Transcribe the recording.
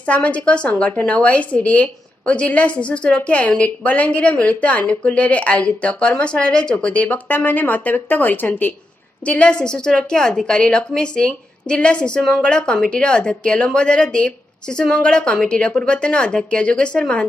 ସାମାଜିକ ସଂଗଠନ YCDA ଓ ଜିଲ୍ଲା ଶିଶୁ ସୁରକ୍ଷା ୟୁନିଟ୍ ବଲାଙ୍ଗୀର ମିଳିତ ଆନୁକୂଲ୍ୟରେ ଆୟୋଜିତ କର୍ମଶାଳାରେ ଯୋଗଦେଇ ବକ୍ତାମାନେ ମତବ୍ୟକ୍ତ କରିଛନ୍ତି। ଜିଲ୍ଲା ଶିଶୁ ସୁରକ୍ଷା ଅଧିକାରୀ ଲକ୍ଷ୍ମୀ ସିଂ, ଜିଲ୍ଲା ଶିଶୁ ମଙ୍ଗଳ କମିଟିର ଅଧ୍ୟକ୍ଷ ଲମ୍ବୋଦର ଦୀପ, ଶିଶୁ ମଙ୍ଗଳ କମିଟିର ପୂର୍ବତନ ଅଧ୍ୟକ୍ଷ ଯୋଗେଶ୍ୱର ମହାନ୍ତି।